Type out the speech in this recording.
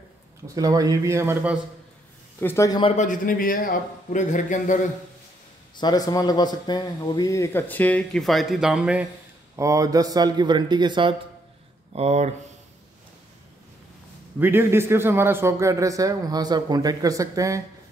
उसके अलावा ये भी है हमारे पास। तो इस तरह की हमारे पास जितने भी है, आप पूरे घर के अंदर सारे सामान लगवा सकते हैं, वो भी एक अच्छे किफ़ायती दाम में और 10 साल की वारंटी के साथ। और वीडियो के डिस्क्रिप्शन में हमारा शॉप का एड्रेस है, वहाँ से आप कांटेक्ट कर सकते हैं।